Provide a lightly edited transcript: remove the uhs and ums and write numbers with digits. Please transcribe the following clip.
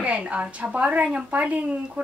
Kan, cabaran yang paling.